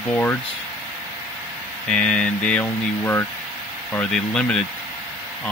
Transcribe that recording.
Boards, and they only work, or they limit it.